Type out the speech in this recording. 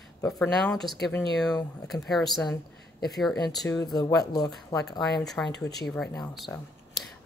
But for now, just giving you a comparison if you're into the wet look like I am trying to achieve right now. So.